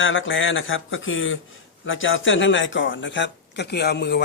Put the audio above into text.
รักแร้นะครับ ก็คือเราจะเอาเส้นข้างในก่อนนะครับ ก็คือเอามือ